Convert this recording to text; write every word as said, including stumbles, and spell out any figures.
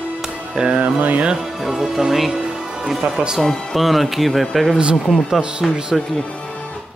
É, amanhã eu vou também tentar passar um pano aqui, velho. Pega a visão como tá sujo isso aqui.